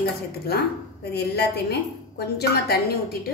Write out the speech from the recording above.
தேங்காய் சேர்த்துக்கலாம். இது எல்லாத்தையுமே கொஞ்சமாக தண்ணி ஊற்றிட்டு.